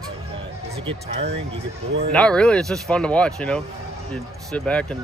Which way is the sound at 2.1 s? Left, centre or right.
Centre.